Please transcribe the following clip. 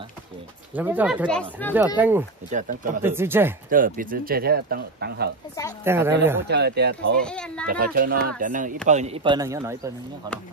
Lawv coj teeb, piv txwv tseg, piv txwv tseg thiab teev hawm. Qhov chaw tias thaum cov qhov chaw no cov neeg ib pawg neeg nyob no, ib pawg neeg nyob qhov no.